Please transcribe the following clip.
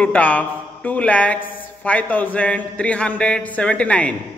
Root of 2,05,379.